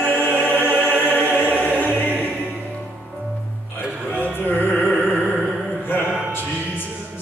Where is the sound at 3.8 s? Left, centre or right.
Centre.